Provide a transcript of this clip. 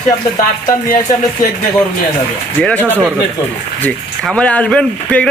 আপনি ডাক্তার নিয়ে এসে আপনি চেক দিয়ে গরু নিয়ে যাবে। জি, এটা সবচেয়ে বড় কথা। pregnant গরু। জি, খামারে আসবেন।